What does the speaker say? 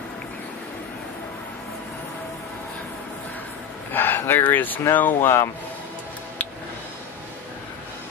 There is no